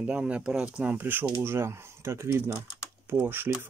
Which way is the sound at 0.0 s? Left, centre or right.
Centre.